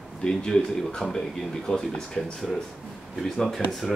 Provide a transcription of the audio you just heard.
Danger is that it will come back again because if it's cancerous. If it's not cancerous,